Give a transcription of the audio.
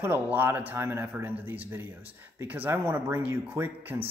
Put a lot of time and effort into these videos because I want to bring you quick, concise.